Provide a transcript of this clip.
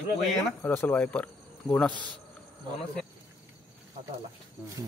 वही है ना? Russell viper, घोणस. आता आला.